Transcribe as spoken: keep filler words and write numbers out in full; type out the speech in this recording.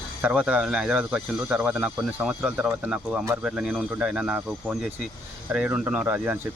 తర్వాత ఆయన హైదరాబాద్కి వచ్చిండు. తర్వాత నాకు కొన్ని సంవత్సరాల తర్వాత నాకు అంబర్పేటలో నేను ఉంటుండే, ఆయన నాకు ఫోన్ చేసి, అరే ఏడు ఉంటున్నావు రాజు అని చెప్పి.